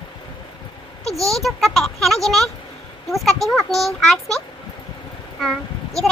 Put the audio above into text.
तो ये जो कप है ना, ये मैं यूज़ करती हूँ अपने आर्ट्स में। ये तो।